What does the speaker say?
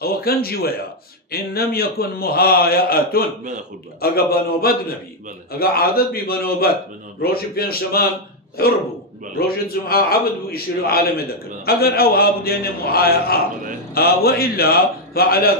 ئەوە کەنجی وەیە إن لم يكن مهايئة. ئەگە بەنۆبەت نەبی، ئەگە عادەت بی بەنۆبەت، ڕۆژی پێنجشەمان حڕ بوو، ڕۆژی جمعە عەبد بوو، ئیشی لەو عالەمێ دەکرد. ئەگەر ئەو هابوو دێنێ مهايئة، وإلا فعلى.